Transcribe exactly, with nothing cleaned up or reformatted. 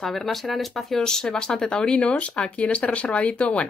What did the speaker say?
Tabernas eran espacios bastante taurinos. Aquí en este reservadito, bueno,